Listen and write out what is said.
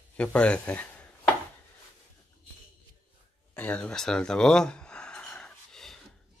¿Qué os parece? Ahí arriba está el altavoz.